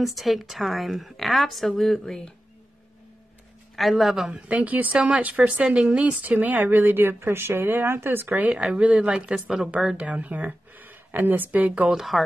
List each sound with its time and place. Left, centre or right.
0.0 s a woman's voice: centre
3.7 s a woman's voice: centre
4.5 s a woman's voice: right
8.5 s a woman's voice: centre
9.1 s speech: centre
10.0 s speech: right
11.9 s a woman's voice: centre